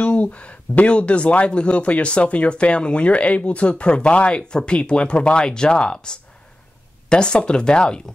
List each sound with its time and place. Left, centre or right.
0.0 s speech: left